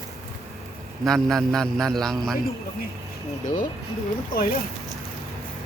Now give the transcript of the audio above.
นั่นนั่นนั่นนั่นรังมัน ไม่ดุหรอกนี่ ดู มันดุแล้วมันต่อยแล้ว